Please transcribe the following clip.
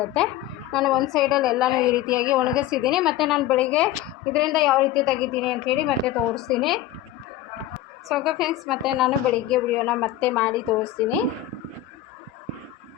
ನಾನು ಒಂದು ಸೈಡಲ್ಲಿ ಎಲ್ಲನೂ ಈ ರೀತಿಯಾಗಿ ಒಣಗಿಸಿದ್ದೀನಿ. ಮತ್ತು ನಾನು ಬೆಳಿಗ್ಗೆ ಇದರಿಂದ ಯಾವ ರೀತಿ ತೆಗಿತೀನಿ ಅಂಥೇಳಿ ಮತ್ತೆ ತೋರಿಸ್ತೀನಿ. So okay friends, ಮತ್ತು ನಾನು ಬೆಳಿಗ್ಗೆ ವಿಡಿಯೋನ ಮತ್ತೆ ಮಾಡಿ ತೋರಿಸ್ತೀನಿ.